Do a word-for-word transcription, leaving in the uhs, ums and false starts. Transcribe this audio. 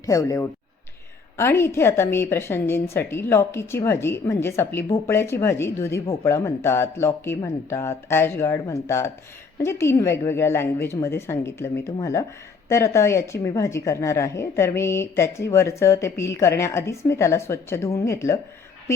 ठेवले होते. आणि इथे आता मी प्रशांतजींसाठी लॉकीची भाजी, म्हणजेच आपली भोपळ्याची भाजी, दुधी भोपळा म्हणतात, लॉकी म्हणतात, ॲशगार्ड म्हणतात, म्हणजे तीन वेगवेगळ्या लँग्वेजमध्ये सांगितलं मी तुम्हाला. तर आता याची मी भाजी करणार आहे. तर मी त्याची वरचं ते पील करण्याआधीच मी त्याला स्वच्छ धुवून घेतलं.